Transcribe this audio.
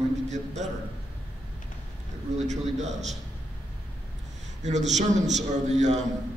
To get better. It really, truly does. You know, the sermons are the